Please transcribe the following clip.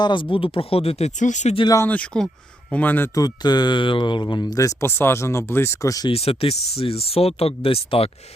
Зараз буду проходити цю всю діляночку. У мене тут десь посаджено близько 60 соток, десь так.